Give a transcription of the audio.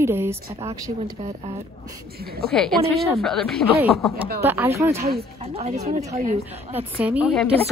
Days I've actually went to bed at 1 Okay, inspirational for other people. Hey, but I just want to tell you that Sammy Okay, I'm gonna